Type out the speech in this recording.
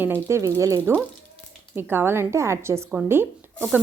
నేనైతే వేయలేదు, మీకు కావాలంటే యాడ్ చేసుకోండి. ఒక